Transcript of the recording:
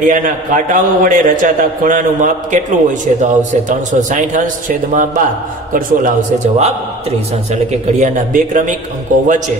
ઘડિયાળના કાંટાઓ વડે રચાતા ખૂણાનું માપ કેટલું હોય છે? તો આવશે 360 અંશ છેદમાં 12 કરશો એટલે આવશે જવાબ 30 અંશ. એટલે કે ઘડિયાળના બે ક્રમિક અંકો વચ્ચે.